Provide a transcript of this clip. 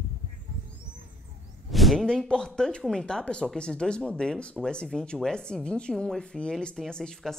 E ainda é importante comentar, pessoal, que esses dois modelos, o S20 e o S21 FE, eles têm a certificação